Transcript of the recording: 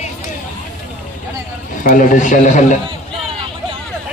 Hello hello hello.